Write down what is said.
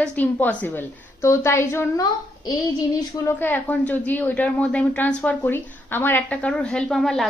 Just impossible. তো তাই জন্য এই জিনিসগুলোকে এখন যদি ওইটার মধ্যে আমি ট্রান্সফার করি, আমার একটা কারোর হেল্প আমার।